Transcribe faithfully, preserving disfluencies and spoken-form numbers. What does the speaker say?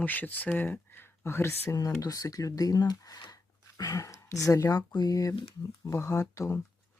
Що це агресивна досить людина, залякує багато.